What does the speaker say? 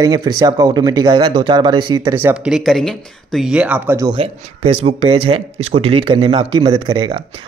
करेंगे फिर से आपका ऑटोमेटिक आएगा। 2-4 बार इसी तरह से आप क्लिक करेंगे तो ये आपका जो है फेसबुक पेज है इसको डिलीट करने में आपकी मदद करेगा।